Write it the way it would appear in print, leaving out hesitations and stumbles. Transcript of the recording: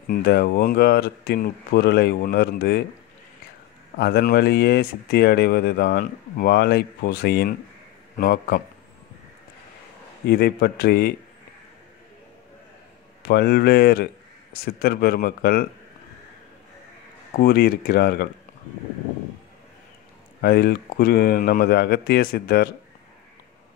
இந்த ஓங்காரத்தின் உட்பொருளை உணர்ந்து அதன் வழியே சித்தி அடைவதுதான் வாழை பூசையின் நோக்கம். இதை பற்றி பல்வேறு சித்தர் பெருமக்கள் கூறியிருக்கிறார்கள். அதில் நமது அகத்திய சித்தர்.